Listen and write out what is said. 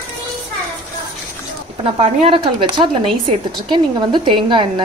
இப்போ நான் பணியாரக்கல் வச்சு அதில் நெய் சேர்த்துட்ருக்கேன். நீங்கள் வந்து தேங்காய் எண்ணெய்.